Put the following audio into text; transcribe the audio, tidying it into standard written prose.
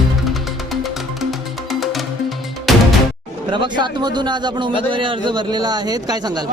प्रभाग 7 मधून आज आपण उमेदवारी अर्ज भरलेला आहे, काय सांगाल?